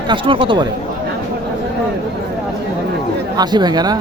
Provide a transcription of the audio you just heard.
Customer কত বলে? 80 ভেঙে না?